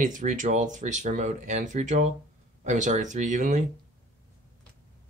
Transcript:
Need 3 Droll, 3 Sphere Mode, and 3 Droll. I mean, sorry, 3 Evenly.